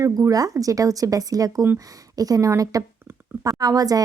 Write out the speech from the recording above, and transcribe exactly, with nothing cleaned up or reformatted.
গুঁড়া, যেটা হচ্ছে ব্যাসিলাকুম, এখানে অনেকটা পাওয়া যায়।